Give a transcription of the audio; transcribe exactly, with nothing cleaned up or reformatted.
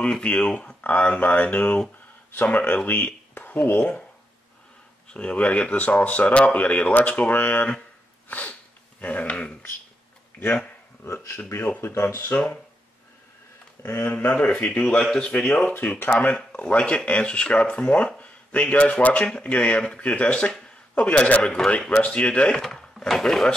Review on my new Summer Elite pool. So yeah, we gotta get this all set up. We gotta get electrical ran, and yeah, that should be hopefully done soon. And remember, if you do like this video, to comment, like it, and subscribe for more. Thank you guys for watching. Again, I am Computertastic. Hope you guys have a great rest of your day and a great rest.